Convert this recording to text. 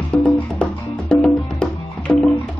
(no speech)